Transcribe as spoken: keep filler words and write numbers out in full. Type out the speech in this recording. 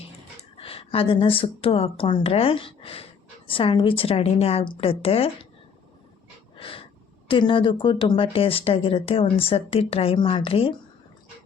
ಅದನ್ನು ಸುತ್ತು ಹಾಕ್ಕೊಂಡ್ರೆ ಸ್ಯಾಂಡ್ವಿಚ್ ರೆಡಿನೇ ಆಗಿಬಿಡುತ್ತೆ. ತಿನ್ನೋದಕ್ಕೂ ತುಂಬ ಟೇಸ್ಟಾಗಿರುತ್ತೆ. ಒಂದು ಸರ್ತಿ ಟ್ರೈ ಮಾಡಿರಿ.